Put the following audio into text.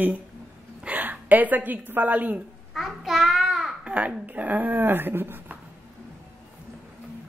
Essa aqui que tu fala lindo. H. H.